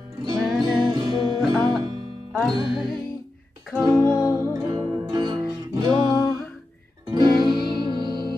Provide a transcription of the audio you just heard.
Whenever I call your name.